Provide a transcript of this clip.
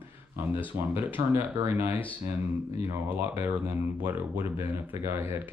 on this one. But it turned out very nice and, you know, a lot better than what it would have been if the guy had